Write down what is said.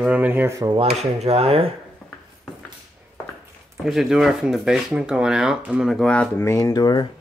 Room in here for a washer and dryer. Here's a door from the basement going out. I'm going to go out the main door.